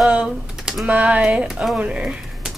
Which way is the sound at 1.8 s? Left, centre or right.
Centre.